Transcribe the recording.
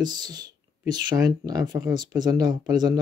Ist, wie es scheint, ein einfaches Palisander.